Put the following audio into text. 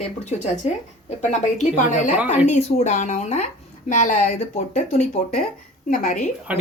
பிடிச்சி வச்சாச்சு. இப்போ நம்ம இட்லி பானையில் தண்ணி சூடானவுடனே மேலே இது போட்டு துணி போட்டு இந்த மாதிரி.